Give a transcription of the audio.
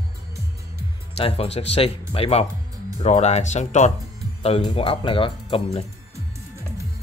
Đây phần sexy bảy màu, rò đài sáng tròn từ những con ốc này các bác, cùm này.